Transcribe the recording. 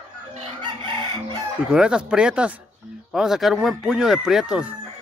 Y con estas prietas vamos a sacar un buen puño de prietos.